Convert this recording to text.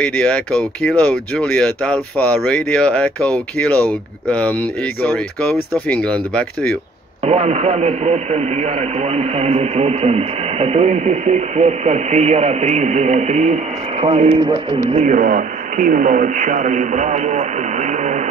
Radio Echo Kilo, Juliet Alpha, Radio Echo Kilo, Igor, South Coast of England, back to you. 100% Jarek, 100%. 26 Oscar Sierra 303 50 Kilo Charlie Bravo 0.